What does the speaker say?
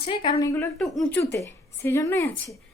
কারণ এগুলো একটু উঁচুতে, সেই জন্যই আছে।